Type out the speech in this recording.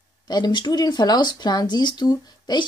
Bei dem Studienverlaufsplan siehst du, welche